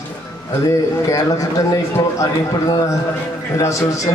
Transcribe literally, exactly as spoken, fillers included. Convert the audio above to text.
അത് കേരളത്തിൽ തന്നെ ഇപ്പോൾ അറിയപ്പെടുന്ന ഒരു അസോസിയേഷൻ.